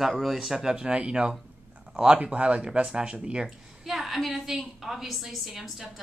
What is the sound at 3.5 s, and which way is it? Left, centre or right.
A woman's voice, centre.